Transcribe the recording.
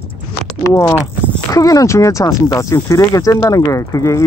우와, 크기는 중요치 않습니다. 지금 드랙을 짠다는 게 그게.